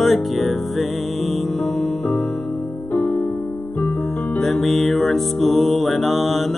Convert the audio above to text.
Forgiving. Then we were in school and on.